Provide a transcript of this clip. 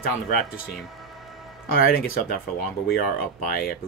It's on the Raptors team. Alright, I didn't get subbed out for long, but we are up by, I